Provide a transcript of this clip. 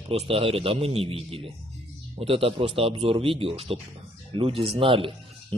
Просто говорят, да мы не видели. Вот это просто обзор видео, чтобы люди знали.